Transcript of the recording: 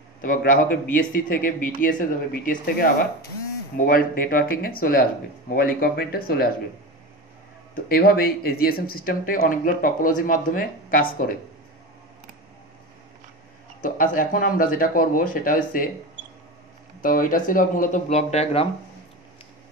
তারপর গ্রাহকের বিএসসি থেকে বিটিএসে যাবে, বিটিএস থেকে আবার মোবাইল নেটওয়ার্কিংয়ে চলে আসবে, মোবাইল ইকুইপমেন্টে চলে আসবে। তো এভাবেই এই জিএসএম সিস্টেমটি অনেকগুলো টপোলজির মাধ্যমে কাজ করে। তো আজ এখন আমরা যেটা করব সেটা হচ্ছে, তো এটা ছিল মূলত ব্লক ডায়াগ্রাম।